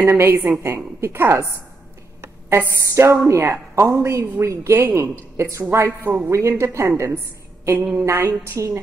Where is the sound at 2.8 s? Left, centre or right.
Right.